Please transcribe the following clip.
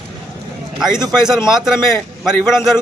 5 పైసలు మాత్రమే మరి ఇవ్వడం జరుగుతుంది.